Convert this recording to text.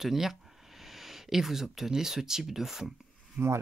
Et vous obtenez ce type de fond. Voilà.